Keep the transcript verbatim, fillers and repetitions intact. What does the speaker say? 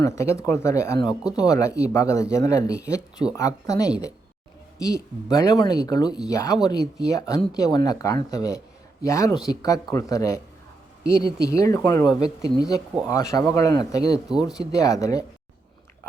ತೆಗೆದುಕೊಳ್ತಾರೆ ಅನ್ನುವ ಕುತೂಹಲ ಈ ಭಾಗದ ಜನರಲ್ಲಿ ಹೆಚ್ಚು ಆಗ್ತಾನೇ ಇದೆ. ಈ ಬೆಳವಣಿಗೆಗಳು ಯಾವ ರೀತಿಯ ಅಂತ್ಯವನ್ನು ಕಾಣ್ತವೆ, ಯಾರು ಸಿಕ್ಕಾಕ್ಕೊಳ್ತಾರೆ, ಈ ರೀತಿ ಹೇಳಿಕೊಂಡಿರುವ ವ್ಯಕ್ತಿ ನಿಜಕ್ಕೂ ಆ ಶವಗಳನ್ನು ತೆಗೆದು ತೋರಿಸಿದ್ದೇ ಆದರೆ.